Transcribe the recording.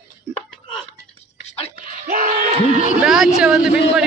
மேட்சை வந்து வின் பண்ணி.